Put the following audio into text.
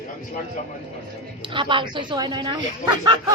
Ganz langsam anfangen. อาปากสวยๆหน่อยนะ